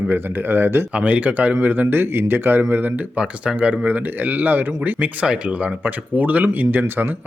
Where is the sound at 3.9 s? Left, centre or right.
Right.